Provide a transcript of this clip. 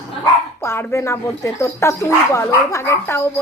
পারবে না বলতে, তোরটা তুই বল, ওর ভাগেরটা ও।